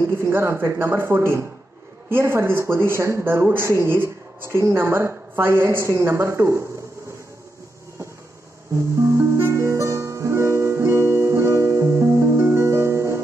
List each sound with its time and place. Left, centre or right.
0.2 s a man's voice: right
8.7 s music: right